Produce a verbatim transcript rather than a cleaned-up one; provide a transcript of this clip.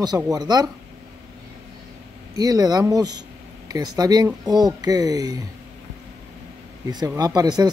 Vamos a guardar y le damos que está bien, ok. Y se va a aparecer.